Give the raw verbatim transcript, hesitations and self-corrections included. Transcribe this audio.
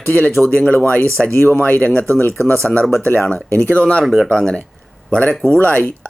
മറ്റു ചില ചോദ്യങ്ങളുമായി സജീവമായി രംഗത്ത് നിൽക്കുന്ന സന്ദർഭത്തിലാണ് എനിക്ക് തോന്നാറുണ്ട് കേട്ടോ, അങ്ങനെ വളരെ കൂളായി.